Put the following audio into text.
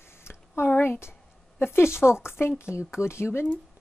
All right. The fish folk thank you, good human.